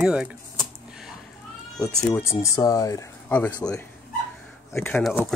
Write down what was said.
Newegg. Let's see what's inside. Obviously, I kind of opened.